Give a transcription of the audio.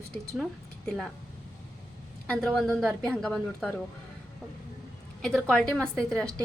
ಸ್ಟಿಚ್ನು ಕಿತ್ತಿಲ್ಲ. ಅಂದ್ರೆ ಒಂದೊಂದು ಅರ್ಬಿ ಹಂಗೆ ಬಂದ್ಬಿಡ್ತಾವ್ರಿ. ಇದ್ರ ಕ್ವಾಲಿಟಿ ಮಸ್ತ್ ಐತ್ರಿ ಅಷ್ಟೇ.